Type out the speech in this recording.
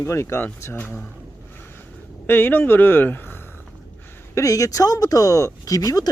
거니까. 자, 이런 거를, 그래 이게 처음부터 기비부터.